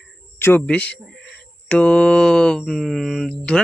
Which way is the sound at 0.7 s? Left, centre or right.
Centre.